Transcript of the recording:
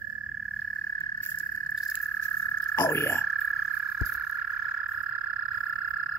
Oh yeah.